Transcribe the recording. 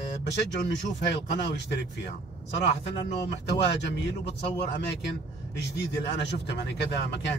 بشجعه انه يشوف هاي القناة ويشترك فيها صراحة، لأنه محتواها جميل وبتصور أماكن جديدة اللي أنا شفتها، يعني كذا مكان.